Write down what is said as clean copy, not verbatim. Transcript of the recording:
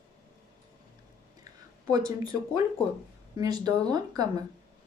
Потім цю кульку між долоньками.